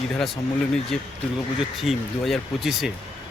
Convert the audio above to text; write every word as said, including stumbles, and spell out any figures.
ত্রিধারা সম্মেলনের যে দুর্গাপুজোর থিম দু হাজার পঁচিশে।